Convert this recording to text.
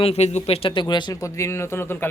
এবং ফেসবুক পেজটাতে ঘুরে আসেন, প্রতিদিন নতুন নতুন।